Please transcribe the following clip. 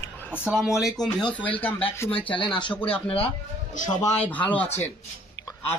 আসসালামু আলাইকুম viewers, welcome back to my channel. আশা করি আপনারা সবাই ভালো আছেন। আর